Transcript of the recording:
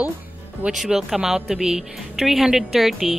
which will come out to be 330.